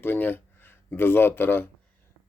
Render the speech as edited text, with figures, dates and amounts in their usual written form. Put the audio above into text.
Дозатора.